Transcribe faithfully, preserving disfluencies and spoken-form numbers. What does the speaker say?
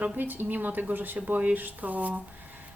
Zrobić i mimo tego, że się boisz, to.